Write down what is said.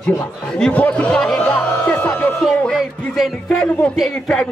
De lá. E vou te carregar, cê sabe eu sou o rei. Pisei no inferno, voltei no inferno.